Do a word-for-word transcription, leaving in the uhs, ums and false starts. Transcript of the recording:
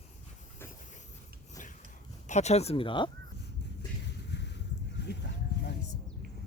파찬스입니다. 있다. 난 있어.